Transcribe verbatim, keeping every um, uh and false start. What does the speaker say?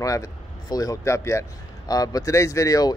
Don't have it fully hooked up yet. Uh, but today's video